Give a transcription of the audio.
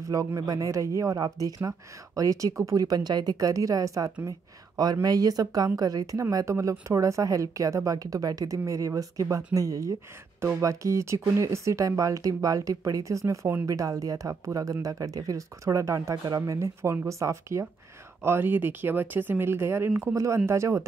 Vlog में बने रहिए और आप देखना। और ये चीकू पूरी पंचायतें कर ही रहा है साथ में, और मैं ये सब काम कर रही थी ना, मैं तो मतलब थोड़ा सा हेल्प किया था, बाकी तो बैठी थी, मेरे बस की बात नहीं है ये। तो बाकी चीकू ने इसी टाइम बाल्टी बाल्टी पड़ी थी, उसमें फ़ोन भी डाल दिया था, पूरा गंदा कर दिया। फिर उसको थोड़ा डांटा करा मैंने, फ़ोन को साफ़ किया। और ये देखिए अब अच्छे से मिल गया। और इनको मतलब अंदाज़ा होता।